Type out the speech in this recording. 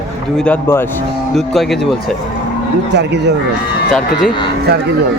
দুই দাঁত বয়স। দুধ কয় কেজি বলছে? দুধ 4 কেজি হবে ভাই। 4 কেজি? 4 কেজি হবে।